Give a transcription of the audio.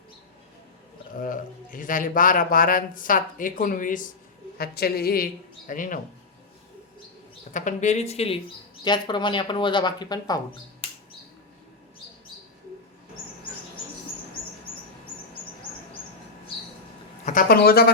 हे झाले 12, 12 आणि 7 19, हातच्याले 1 आणि 9. आता आपण बेरीज केली, त्याचप्रमाणे आपण वजाबाकी पण पाहू. आता आपण वजाबाकी.